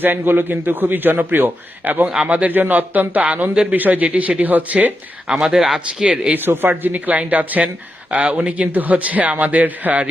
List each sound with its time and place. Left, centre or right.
0.0 s a man's voice: right
2.0 s speech: centre
2.5 s a man's voice: right
5.3 s speech: centre
6.3 s a man's voice: right